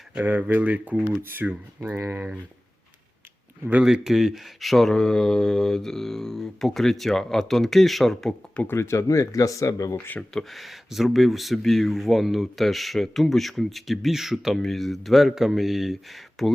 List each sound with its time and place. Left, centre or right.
0.2 s speech: right
1.2 s speech: right
3.8 s speech: centre
8.6 s speech: left
10.3 s speech: centre
14.6 s speech: centre